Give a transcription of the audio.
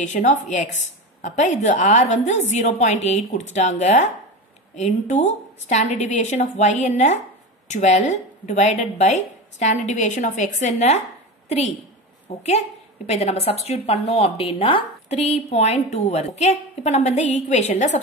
Of X. அப்ப இது R வந்து 0.8 கொடுத்துட்டாங்க, into standard deviation of Y என்ன? 12 divided by standard deviation of X என்ன? 3. ஓகே, இப்போ இதை நம்ம சப்ஸ்டியூட் பண்ணோம் அப்படின்னா 3.2 வருது. ஓகே, இப்போ நம்ம இந்த ஈக்குவேஷன்ல.